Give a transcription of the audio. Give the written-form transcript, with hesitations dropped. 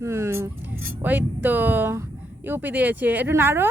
ওই তো ইউপি দিয়েছে। একটু নাড়ো।